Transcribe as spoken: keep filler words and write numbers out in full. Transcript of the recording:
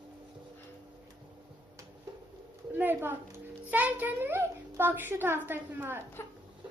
Ömer bak. Sen kendine bak şu taraftaki mavi.